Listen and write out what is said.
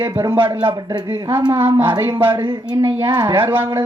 பெரும்பாடு பட்டிருக்கு. ஆமா ஆமா. அதையும் பாரு. என்னய்யா? பேர் வாங்கினது.